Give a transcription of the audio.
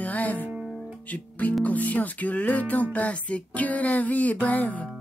Rêves. J'ai pris conscience que le temps passe et que la vie est brève.